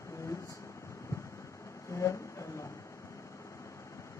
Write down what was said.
Is 10 mm.